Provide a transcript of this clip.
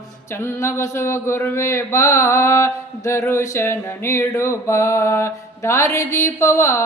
ಚನ್ನಬಸವ ಗುರುವೇ ಬಾ, ದರುಶನ ನೀಡು ಬಾ, ದಾರಿದೀಪವ.